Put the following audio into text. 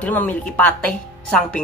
Memiliki patih Sang.